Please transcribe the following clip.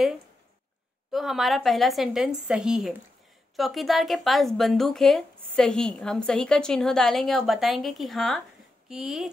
तो हमारा पहला सेंटेंस सही है। चौकीदार के पास बंदूक है, सही। हम सही का चिन्ह डालेंगे और बताएंगे कि हाँ, कि।